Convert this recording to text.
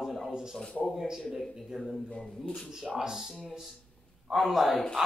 I was in some program shit that they get them doing YouTube shit. I seen this. I'm like, I